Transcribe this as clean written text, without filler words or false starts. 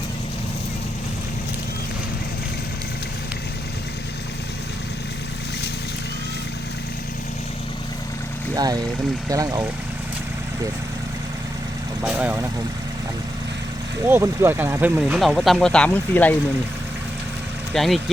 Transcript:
พี่ไอ้มันกำลังเอา เด็ด เอาใบอ้อยออกนะผมมัน โอ้เพิ่นจวดขนาดเพิ่นมื้อนี้เพิ่นเอาบ่ต่ำกว่า3ถึง4ไร่มื้อนี้ แปลงนี้